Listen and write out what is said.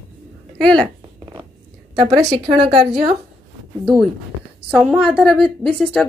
ହେଇଗଲା। ତାପରେ ଶିକ୍ଷଣ କାର୍ଯ୍ୟ 2, ସମ ଆଧାର ବିଶିଷ୍ଟ।